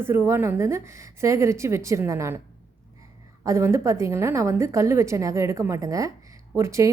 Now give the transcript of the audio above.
சிறுவாக நான் வந்து சேகரித்து வச்சுருந்தேன் நான். அது வந்து பார்த்திங்கன்னா நான் வந்து கல் வச்ச நகை எடுக்க மாட்டேங்க. ஒரு செயின்.